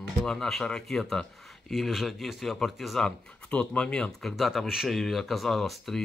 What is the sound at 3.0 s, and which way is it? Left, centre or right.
A man's voice, centre.